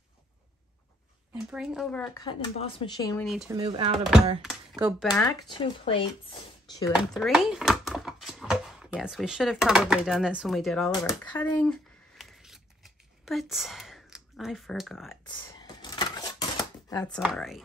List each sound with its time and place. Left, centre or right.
1.3 s speech: centre
2.2 s speech: centre
3.3 s speech: centre
3.5 s speech: centre
4.4 s speech: centre
5.1 s speech: centre
6.9 s speech: centre
10.9 s scissors: centre
15.2 s a sound: centre
16.9 s speech: centre